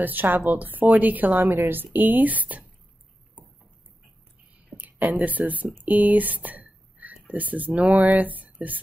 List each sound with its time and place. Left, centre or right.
0.0 s a woman's voice: right
4.7 s speech: right